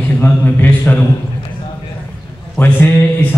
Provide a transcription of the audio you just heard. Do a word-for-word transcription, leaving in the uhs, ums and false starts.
खिदमत में पेश करूं। वैसे इस।